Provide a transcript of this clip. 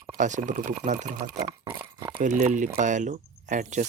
కాసేపు రుబ్బుకున్న తర్వాత వెల్లుల్లిపాయలు యాడ్.